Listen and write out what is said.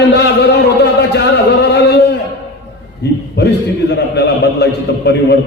10,000वर होतं, आता 4,000वर आलेलं आहे. ही परिस्थिती जर आपल्याला बदलायची तर परिवर्तन.